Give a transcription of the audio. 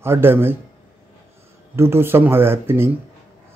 Are damaged due to some happening.